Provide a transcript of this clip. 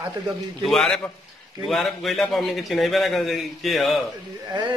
तो जब दुआरे पर गइला पर हमनी के चिन्हबे ना करे के ह। ए।